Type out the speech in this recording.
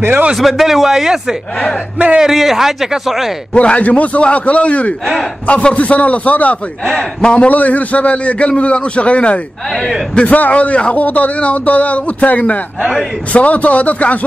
Inuu isbedeli waayese ma heeriyey xaaja ka socohe. War Xaaji Muuse waxaa kaloo yidhi 4tii sanoo lasoo dhaafay maamulada Hirshabeelle iyo Galmudug aan u shaqaynayay, difaacooda iyo xuquuqdooda inaan doodaada u taagnaa, sababtoo ah dadka.